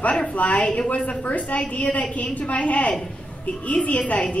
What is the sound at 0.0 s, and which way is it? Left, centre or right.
A woman's voice, left.